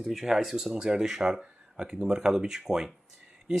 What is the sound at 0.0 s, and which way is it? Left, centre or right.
Speech, centre.